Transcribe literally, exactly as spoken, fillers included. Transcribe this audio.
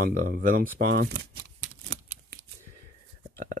On the Venom Spawn. Uh,